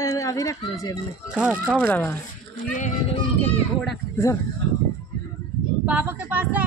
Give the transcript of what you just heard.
अभी रख लो जेब में। कहाँ कहाँ पे डाला है? ये उनके लिए घोड़ा। इधर। पापा के पास।